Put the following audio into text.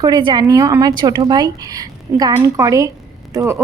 করে জানিও। আমার ছোট ভাই গান করে, তো।